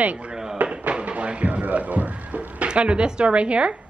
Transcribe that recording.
Think. And we're gonna put a blanket under that door. Under this door right here?